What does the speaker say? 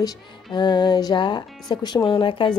já se acostumando na casinha.